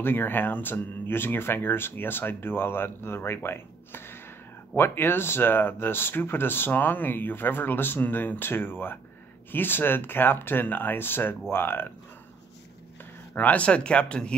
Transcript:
Your hands and using your fingers. Yes, I do all that the right way. What is the stupidest song you've ever listened to? He said, Captain, I said what? Or I said, Captain, he